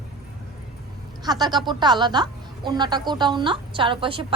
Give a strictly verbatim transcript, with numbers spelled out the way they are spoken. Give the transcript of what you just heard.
হাতার কাপড়টা আলাদা, ওড়নাটা কোটা ওড়না, চারপাশে।